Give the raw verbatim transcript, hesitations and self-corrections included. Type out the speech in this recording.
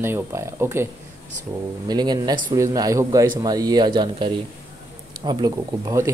नहीं हो पाया। ओके, सो मिलेंगे नेक्स्ट वीडियो में। I hope guys हमारी ये जानकारी आप लोगों को बहुत ही।